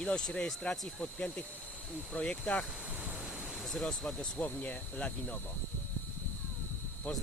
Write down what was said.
Ilość rejestracji w podpiętych projektach wzrosła dosłownie lawinowo.